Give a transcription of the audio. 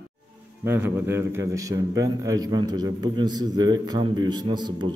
Merhaba değerli kardeşlerim, ben Ercüment Hoca. Bugün sizlere kan büyüsü nasıl bozulur?